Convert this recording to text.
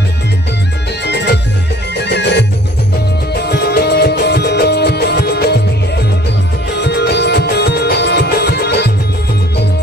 (no speech)